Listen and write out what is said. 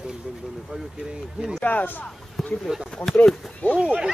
Donde Fabio quiere. Simple, control.